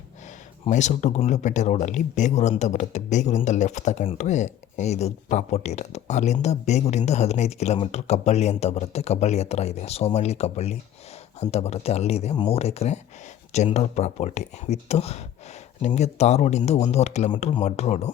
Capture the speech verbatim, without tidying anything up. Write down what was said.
Mysuru to Gundlupet ರೋಡಲ್ಲಿ ಬೇಗೂರು ಅಂತ ಬರುತ್ತೆ. ಬೇಗೂರಿಂದ ಲೆಫ್ಟ್ ತಗೊಂಡ್ರೆ ಇದು ಪ್ರಾಪರ್ಟಿ ಇರೋದು. ಅಲ್ಲಿಂದ ಬೇಗೂರಿಂದ ಹದಿನೈದು ಕಿಲೋಮೀಟ್ರ್ ಕಬ್ಬಳ್ಳಿ ಅಂತ ಬರುತ್ತೆ. ಕಬ್ಬಳ್ಳಿ ಹತ್ರ ಇದೆ, ಸೋಮಳ್ಳಿ ಕಬ್ಬಳ್ಳಿ ಅಂತ ಬರುತ್ತೆ, ಅಲ್ಲಿದೆ. ಮೂರು ಎಕರೆ general property with ನಿಮಗೆ ತಾರ್ ರೋಡಿಂದ ಒಂದೂವರೆ kilometre mud road.